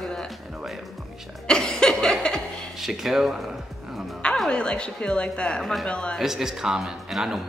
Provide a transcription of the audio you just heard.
Do that. Ain't nobody ever call me Shaq. But Shaquille, I don't know. I don't really like Shaquille like that. I'm not gonna lie. It's common, and I know.